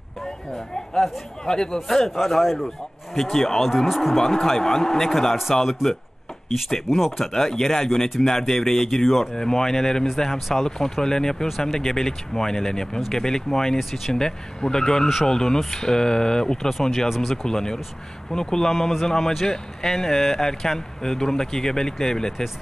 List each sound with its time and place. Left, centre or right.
0.2 s speech: centre
1.4 s speech: centre
1.9 s speech: centre
3.2 s speech: centre
4.2 s speech: centre
5.7 s speech: centre
7.3 s speech: centre
13.7 s speech: centre
14.1 s speech: centre
16.6 s speech: centre
17.5 s speech: centre
18.8 s speech: centre